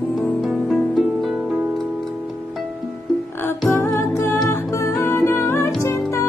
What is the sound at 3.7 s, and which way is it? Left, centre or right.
Music, left.